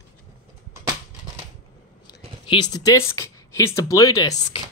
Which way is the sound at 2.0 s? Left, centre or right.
Centre.